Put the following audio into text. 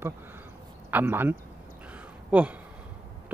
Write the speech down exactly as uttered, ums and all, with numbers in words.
Am Mann. Oh.